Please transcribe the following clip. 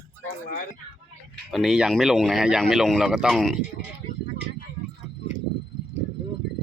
ตอนนี้ยังไม่ลงนะฮะยังไม่ลงเราก็ต้อง